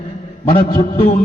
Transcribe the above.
మన చుట్టూ.